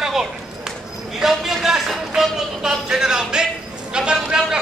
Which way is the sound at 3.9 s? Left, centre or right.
Centre.